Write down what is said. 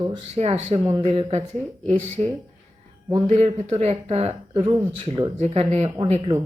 সে আসে মন্দিরের কাছে, এসে মন্দিরের ভেতরে একটা রুম ছিল যেখানে অনেক লোক।